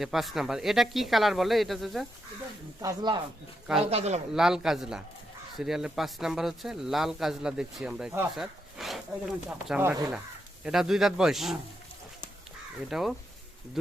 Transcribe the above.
5 number, এটা কি colour বলে এটা চাচা? কাজলা, লাল কাজলা। লাল কাজলা। সিরিয়ালের 5 নাম্বার হচ্ছে লাল কাজলা, দেখছি আমরা একটু স্যার। এই দেখেন চামড়া ঢিলা। এটা দুই দাঁত বয়স, এটাও।